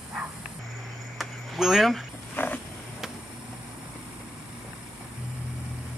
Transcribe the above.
William?